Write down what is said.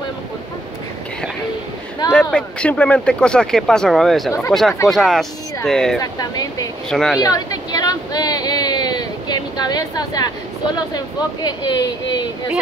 Podemos contar. No. Simplemente cosas que pasan a veces, cosas de exactamente. Personales. Y ahorita quiero que mi cabeza, o sea, solo se enfoque en